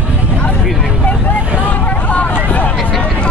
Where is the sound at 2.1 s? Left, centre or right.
Left.